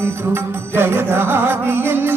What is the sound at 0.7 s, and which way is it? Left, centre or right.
Music, right.